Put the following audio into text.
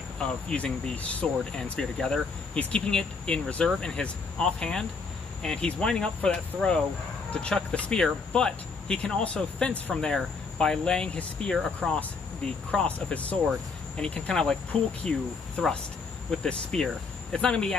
Of using the sword and spear together. He's keeping it in reserve in his offhand, and he's winding up for that throw to chuck the spear, but he can also fence from there by laying his spear across the cross of his sword, and he can kind of like pool cue thrust with this spear. It's not going to be